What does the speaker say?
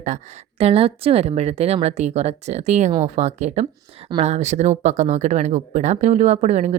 തിളച്ച് വരുമ്പോഴത്തേന് നമ്മൾ തീ കുറച്ച്, തീ അങ്ങ് ഓഫാക്കിയിട്ടും നമ്മൾ ആവശ്യത്തിന് ഉപ്പൊക്കെ നോക്കിയിട്ട് വേണമെങ്കിൽ ഉപ്പിടാം. പിന്നെ ഉലുവാപ്പൊടി വേണമെങ്കിൽ.